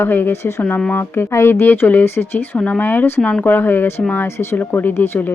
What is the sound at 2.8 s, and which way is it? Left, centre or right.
Speech, left.